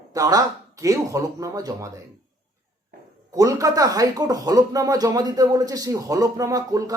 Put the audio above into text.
তারা কেউ হলফনামা জমা দেয়নি। কলকাতা হাইকোর্ট হলফনামা জমা দিতে বলেছে, সেই হলফনামা কলকাতা